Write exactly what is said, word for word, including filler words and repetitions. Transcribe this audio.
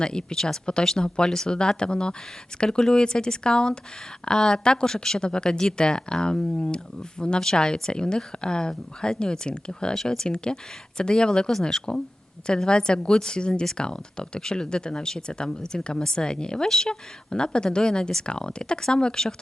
І під час поточного полісу додати, воно скалькулює цей discount. А також, якщо, наприклад, діти ем, в- навчаються і у них е, гарні оцінки, хороші оцінки, це дає велику знижку. Це називається Good Student Discount. Тобто, якщо дитина вчиться там оцінками середні і вище, вона претендує на discount. І так само, якщо хтось